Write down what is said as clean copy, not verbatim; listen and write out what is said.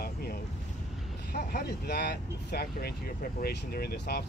How did that factor into your preparation during this off?